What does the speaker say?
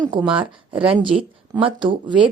ಕುಮಾರ್, ರಂಜಿತ್ ಮತ್ತು.